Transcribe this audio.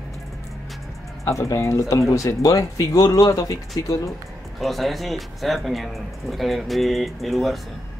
Apa pengen lu tembusin? Boleh Vigo dulu atau Siko dulu? Kalau saya sih, saya pengen berkarir di luar sih.